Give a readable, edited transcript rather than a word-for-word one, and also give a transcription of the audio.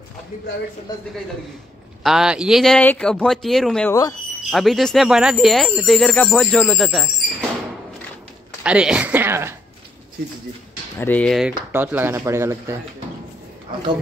अपनी प्राइवेट संडास दिखाई इधर की. ये जरा एक बहुत ये रूम है वो, अभी तो उसने बना दिया है, नहीं तो इधर का बहुत झोल होता था. अरे. छी छी छी. अरे, ये टॉर्च लगाना पड़ेगा लगता है.